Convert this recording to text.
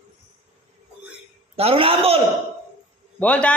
તારું નામ બોલ. બોલ.